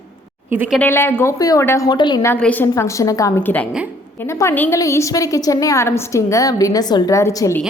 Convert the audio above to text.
இதுக்கிடையில கோபியோட hotel inauguration ஃபங்க்ஷனை காமிக்கிறாங்க. என்னப்பா நீங்களும் ஈஸ்வரி கிச்சனே ஆரம்பிச்சிட்டீங்க அப்படின்னு சொல்கிறாரு செல்லியன்.